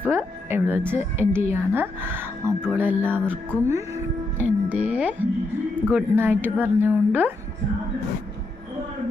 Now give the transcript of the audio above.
ഇവിടെ വെച്ച് എൻഡ് ചെയ്യാണ്. അപ്പോൾ എല്ലാവർക്കും എന്റെ ഗുഡ് നൈറ്റ് പറഞ്ഞുകൊണ്ട്.